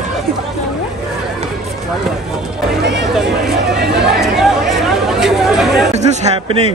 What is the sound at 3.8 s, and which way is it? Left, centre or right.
Chatter, right.